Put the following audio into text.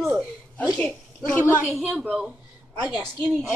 Look. Okay. Look at him, bro. I got skinny.